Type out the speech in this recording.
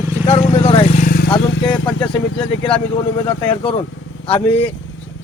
चिकार उमेदवार आहेत. अजून ते पंचायत समितीला देखील आम्ही दोन उमेदवार तयार करून आम्ही.